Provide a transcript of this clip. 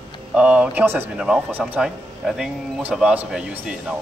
Kyosk has been around for some time. I think most of us have used it in our